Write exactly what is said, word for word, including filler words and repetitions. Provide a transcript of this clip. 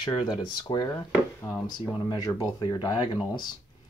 Sure that it's square, um, so you want to measure both of your diagonals.